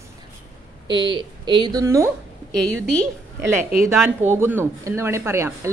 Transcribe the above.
എഴുതുന്നു, എഴുതി അല്ലേ, എഴുതാൻ പോകുന്നു എന്ന് വേണേൽ പറയാം.